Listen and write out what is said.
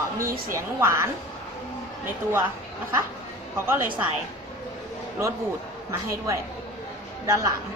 มีเสียงหวาน ในตัวนะคะเขาก็เลยใส่ โรสวูดมาให้ด้วย ด้านหลัง